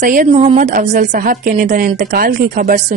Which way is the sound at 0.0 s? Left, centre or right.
Right.